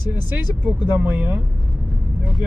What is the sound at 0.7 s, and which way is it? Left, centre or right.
Speech, right.